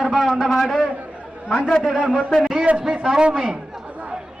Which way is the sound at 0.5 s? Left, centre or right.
Centre.